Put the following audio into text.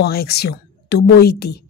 Correction, toboyi te.